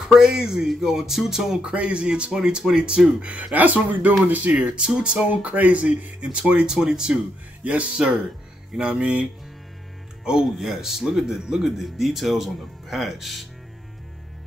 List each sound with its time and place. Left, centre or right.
0.0 s speech: centre
1.7 s speech: right
2.3 s speech: centre
3.5 s speech: right
4.6 s speech: right
5.3 s speech: right; by 7.2 s centre
7.6 s speech: right
10.4 s speech: centre